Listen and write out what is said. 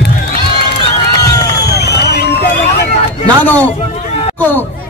ನಾನು.